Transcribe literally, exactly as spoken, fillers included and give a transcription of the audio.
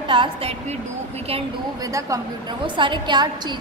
Task that we do we can do with a computer, वो सारे क्या चीज़।